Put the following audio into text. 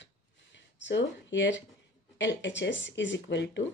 So here LHS is equal to.